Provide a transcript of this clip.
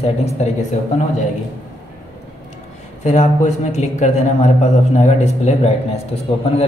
Settings तरीके से open हो जाएगी। फिर आपको इसमें क्लिक कर देना, हमारे पास ऑप्शन आएगा डिस्प्ले ब्राइटनेस, तो इसको ओपन कर।